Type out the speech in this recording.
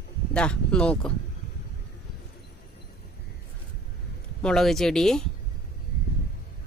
ദാ നോക്കൂ, മുളക് ചെടി.